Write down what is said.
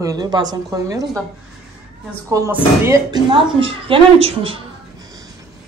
Koyuluyor. Bazen koymuyoruz da. Yazık olmasın diye. Ne yapmış? Gene mi çıkmış?